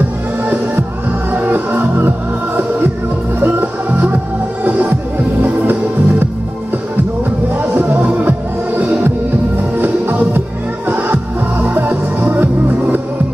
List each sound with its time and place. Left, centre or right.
1.3 s music: right
7.5 s music: right